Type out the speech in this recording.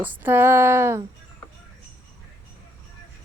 অবস্থা।